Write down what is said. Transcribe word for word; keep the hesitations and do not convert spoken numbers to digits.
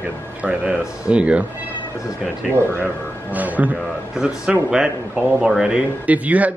Could try this. There you go. This is gonna take forever. Oh my god. Because it's so wet and cold already. If you had